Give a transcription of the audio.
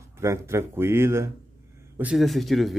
Tranquila. Vocês assistiram os